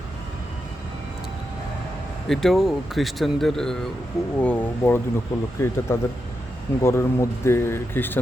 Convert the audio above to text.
এটাও খ্রিস্টানদের বড়দিন উপলক্ষে এটা তাদের ঘরের মধ্যে খ্রিস্টান।